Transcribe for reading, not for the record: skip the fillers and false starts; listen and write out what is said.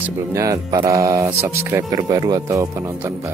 Sebelumnya para subscriber baru atau penonton baru.